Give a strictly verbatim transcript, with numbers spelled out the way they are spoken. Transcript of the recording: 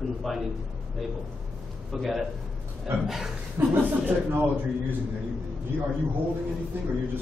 Couldn't find it label. Forget it. What's the technology you're using? Are you, do you- are you holding anything, or you're just